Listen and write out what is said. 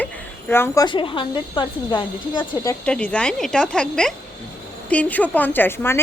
রং কষের 100% guarantee, ঠিক আছে? এটা একটা ডিজাইন, এটাও থাকবে 350। মানে।